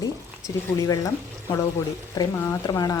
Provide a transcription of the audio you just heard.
ഇച്ചിരി പുളിവെള്ളം, മുളക് പൊടി, ഇത്രയും മാത്രമാണ്.